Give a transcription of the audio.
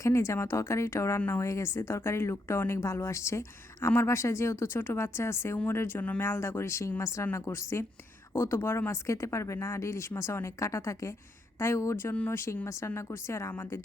এখানে যে আমার তরকারিটাও রান্না হয়ে গেছে, তরকারির লুকটা অনেক ভালো আসছে। আমার বাসায় যেহেতু ছোট বাচ্চা আছে, উমরের জন্য আমি আলাদা করে শিং মাছ রান্না করছি। ও তো বড় মাছ খেতে পারবে না, আর ইলিশ মাছ অনেক কাটা থাকে, তাই ওর জন্য শিং মাছ রান্না করছি। আর আমাদের